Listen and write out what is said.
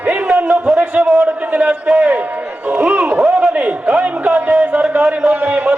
ನಿನ್ನನ್ನು ಪರೀಕ್ಷೆ ಮಾಡುತ್ತಿದ್ದೇನೆ ಅಷ್ಟೇ. ಹೋಗಲಿ, ಕಾಯಂ ಖಾತೆ ಸರ್ಕಾರಿ ನೌಕರಿ.